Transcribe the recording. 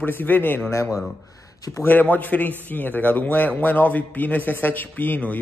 Por esse veneno, né, mano? Tipo, o relé é mó diferencinha, tá ligado? Um é 9 pino, esse é 7 pino. E